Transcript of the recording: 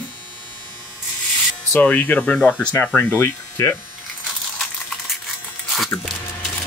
So you get a Boondocker snap ring delete kit. Take your.